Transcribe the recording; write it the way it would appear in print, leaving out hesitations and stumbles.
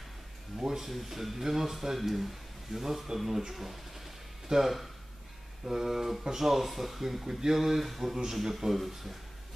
80, 91, 91 очко. Так, пожалуйста, хынку делает, Бурдужи готовится.